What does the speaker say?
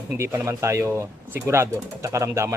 Hindi pa naman tayo sigurado sa karamdaman.